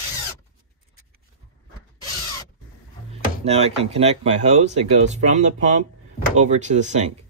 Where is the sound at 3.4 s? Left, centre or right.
Right.